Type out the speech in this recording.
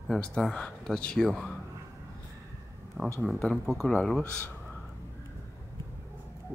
Pero está chido. Vamos a aumentar un poco la luz.